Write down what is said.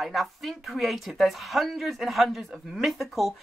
Now think creative. There's hundreds and hundreds of mythical